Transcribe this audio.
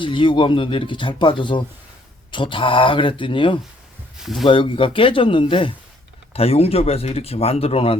이유가 없는데 이렇게 잘 빠져서 좋다 그랬더니요, 누가 여기가 깨졌는데 다 용접해서 이렇게 만들어 놨.